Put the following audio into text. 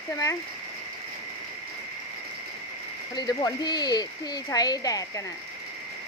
ใช่ไหม ผลิตผลที่ใช้แดดกันอะ